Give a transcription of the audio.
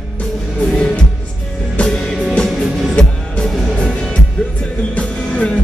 Just keep it, baby, wide open. Girl, take a look around.